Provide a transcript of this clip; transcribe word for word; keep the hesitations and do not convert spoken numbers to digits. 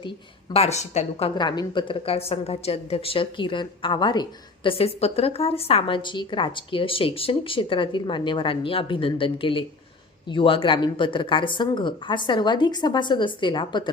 बार्शी तालुका ग्रामीण पत्रकार संघाचे अध्यक्ष किरण आवारे तसेच पत्रकार, सामाजिक, राजकीय, शैक्षणिक क्षेत्रातील मान्यवरांनी अभिनंदन केले. युवा ग्रामीण पत्रकार संघ हा सर्वाधिक सभासद असलेला पत्र.